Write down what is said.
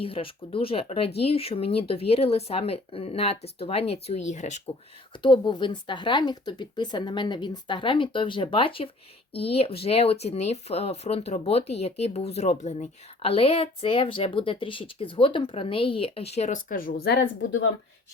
Іграшку. Дуже радію, що мені довірили саме на тестування цю іграшку. Хто був в інстаграмі, хто підписаний на мене в інстаграмі, той вже бачив і вже оцінив фронт роботи, який був зроблений. Але це вже буде трішечки згодом, про неї ще розкажу. Зараз буду вам